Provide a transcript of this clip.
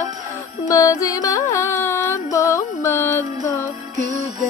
마지막 한 번만 더 그대.